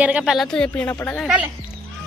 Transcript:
का पहला तुझे पीना पड़ेगा। चल।